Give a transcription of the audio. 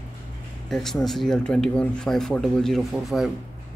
Exness Real 21 540045.